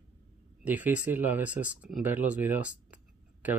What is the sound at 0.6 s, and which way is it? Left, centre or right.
Speech, centre.